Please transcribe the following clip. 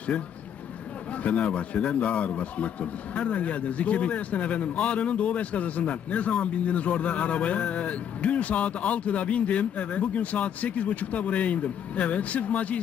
Fenerbahçe'den daha ağır basmaktadır. Nereden geldiniz? Doğu Beyaz'dan efendim. Ağrı'nın Doğu Beyaz kazasından. Ne zaman bindiniz orada arabaya? Dün saat 6'da bindim. Evet. Bugün saat 8.30'da buraya indim. Evet. Sırf maçı.